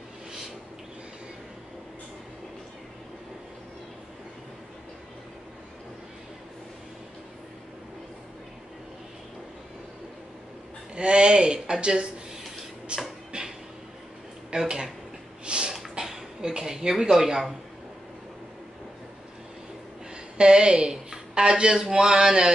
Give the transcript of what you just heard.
Hey, I just... Okay. Okay, here we go, y'all. Hey, I just wanna